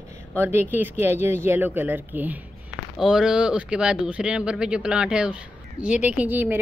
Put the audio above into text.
और देखिए इसकी edges yellow colour की है। और उसके बाद दूसरे नंबर पे जो प्लांट है उस ये देखें जी, मेरे।